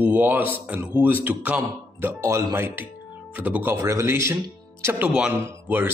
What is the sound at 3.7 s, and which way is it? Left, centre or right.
Speech, right.